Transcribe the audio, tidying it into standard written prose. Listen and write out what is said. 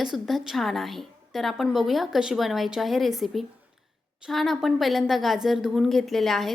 सुद्धा छान आहे. तर आपण बघूया कशी बनवायची आहे रेसिपी. छान आपण पहिल्यांदा गाजर धुवून घेतलेले आहेत.